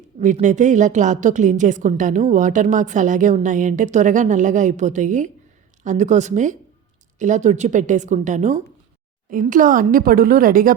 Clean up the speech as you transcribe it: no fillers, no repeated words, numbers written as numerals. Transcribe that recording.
వీటినైతే ఇలా క్లాత్తో క్లీన్ చేసుకుంటాను. వాటర్ మార్క్స్ అలాగే ఉన్నాయి అంటే త్వరగా నల్లగా అయిపోతాయి, అందుకోసమే ఇలా తుడిచి పెట్టేసుకుంటాను. ఇంట్లో అన్ని పొడులు రెడీగా.